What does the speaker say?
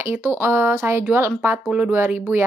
Itu saya jual 42.000 ya.